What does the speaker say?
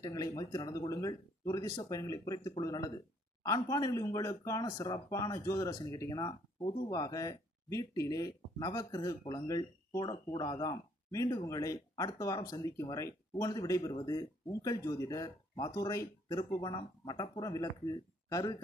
சட்டங்களை மதித்து நடந்து கொள்ளுங்கள். துரதிர்ஷ்ட பயன்களை குறைத்துக் கொள்வது நல்லது. ஆண்பானைகள் உங்களுக்கான சிறப்பான ஜோதிடரசன் கேட்டீங்கன்னா, பொதுவாக வீட்டிலே நவக்கிரக குலங்கள் போடக்கூடாதாம். மீண்டும் உங்களை அடுத்த வாரம் சந்திக்கும் வரை உங்களது விடைபெறுவது உங்கள் ஜோதிடர், மதுரை திருப்புவனம் மடப்புரம் விலக்கு கரு.